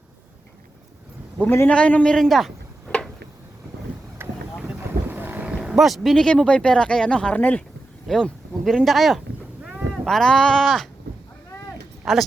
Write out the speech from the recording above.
Bumili na kayo ng merienda. Boss, binigay mo ba yung pera kay ano, Arnel? Ayun, magmerienda kayo. Para alas.